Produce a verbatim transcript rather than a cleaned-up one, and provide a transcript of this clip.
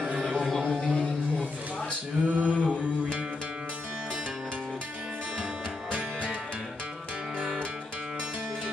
Home to you.